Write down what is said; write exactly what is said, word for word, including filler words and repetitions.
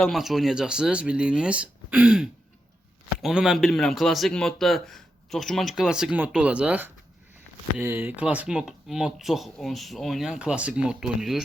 Maç oynayacaqsınız, bildiyiniz. Onu mən bilmirəm. Klasik modda, çox güman ki, klasik modda olacaq. E, klasik mod, mod çox onsuz oynayan klasik modda oynayır.